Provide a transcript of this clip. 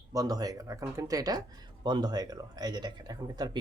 বন্ধ হয়ে গেল। এখন কিন্তু এটা বন্ধ হয়ে গেল। এই যে দেখেন, এখন কিন্তু আর।